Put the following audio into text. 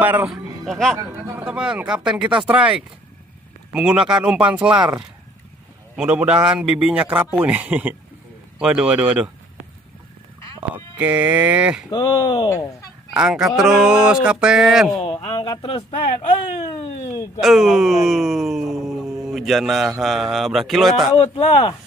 Kakak. Teman-teman, kapten kita strike menggunakan umpan selar. Mudah-mudahan bibinya kerapu nih. Waduh, waduh, waduh. Oke. Tuh. Angkat terus, kapten. Tuh, angkat terus, Ten. Janaha berapa kilo eta? Laut lah.